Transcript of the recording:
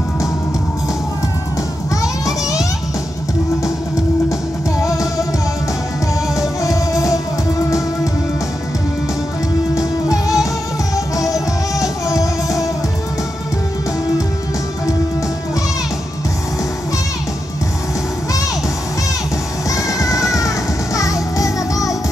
Are you ready? Hey, hey, hey, hey, hey. Hey, hey, hey, hey, hey. Hey, hey, hey, hey. あいつもこいつ。